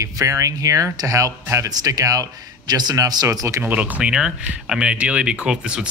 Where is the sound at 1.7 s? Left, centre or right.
Right.